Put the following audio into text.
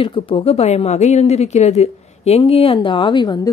போக பயமாக இருந்திருக்கிறது. எங்கே அந்த ஆவி வந்து